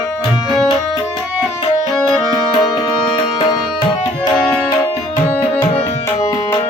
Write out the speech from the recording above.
(no speech)